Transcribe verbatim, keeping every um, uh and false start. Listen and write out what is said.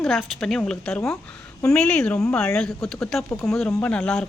Craft பண்ணி உங்களுக்கு தருவோம். உண்மையிலே இது ரொம்ப அழகு. கொத்து கொத்தாக பூக்கும்போது ரொம்ப நல்லாயிருக்கும்.